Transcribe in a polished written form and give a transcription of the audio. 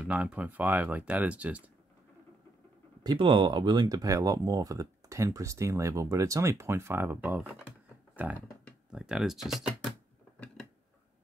9.5, like that is just, people are willing to pay a lot more for the 10 pristine label, but it's only 0.5 above that. Like that is just.